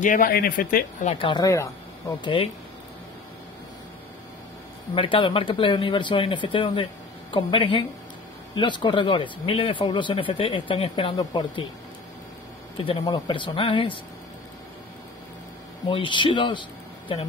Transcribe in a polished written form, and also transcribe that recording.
Lleva NFT a la carrera. Ok. Mercado, Marketplace de Universo NFT, donde convergen los corredores. Miles de fabulosos NFT están esperando por ti. Aquí tenemos los personajes muy chidos. Tenemos